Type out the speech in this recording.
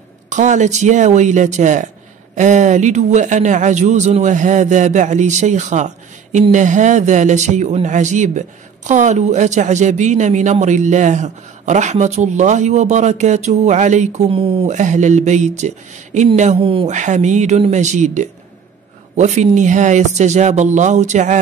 قالت يا ويلتى آلد وأنا عجوز وهذا بعلي شيخا إن هذا لشيء عجيب. قالوا أتعجبين من أمر الله، رحمة الله وبركاته عليكم أهل البيت إنه حميد مجيد. وفي النهاية استجاب الله تعالى.